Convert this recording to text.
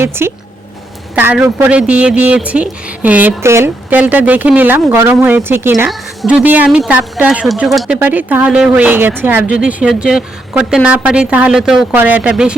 দিয়েছি, তার উপরে দিয়ে দিয়েছি তেল। তেলটা দেখে নিলাম গরম হয়েছে কিনা। যদি আমি তাপটা সহ্য করতে পারি তাহলে হয়ে গেছে, আর যদি সহ্য করতে না পারি তাহলে তো কড়াইটা বেশি।